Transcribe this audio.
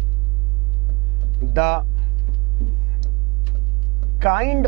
The kind